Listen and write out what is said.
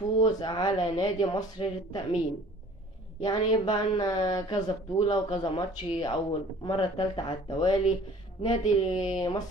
فوز على نادي مصر للتأمين. يعني بقى لنا كذا بطولة وكذا ماتش، أو المرة الثالثة على التوالي نادي مصر.